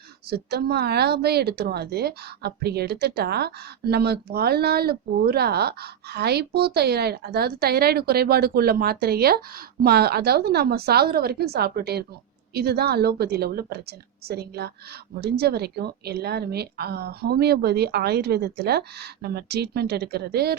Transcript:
சுத்தமாகவே எடுத்துரும் அது. அப்படி எடுத்துட்டா நம்ம வாழ்நாள் பூரா ஹைப்போதைராய்டு, அதாவது தைராய்டு குறைபாடுக்குள்ள மாத்திரையை அதாவது நம்ம சாகுற வரைக்கும் சாப்பிட்டுட்டே இருக்கணும். இதுதான் அலோபதியில் உள்ள பிரச்சனை. சரிங்களா? முடிஞ்ச வரைக்கும் எல்லாருமே ஹோமியோபதி ஆயுர்வேதத்தில் நம்ம ட்ரீட்மெண்ட் எடுக்கிறது.